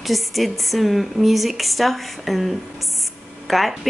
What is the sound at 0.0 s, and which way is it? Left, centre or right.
Speech, centre.